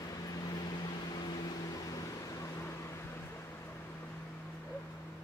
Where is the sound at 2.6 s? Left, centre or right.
Left.